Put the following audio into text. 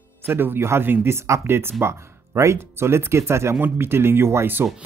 Instead of you having this updates bar, right? So let's get started. I'm going to be telling you why. So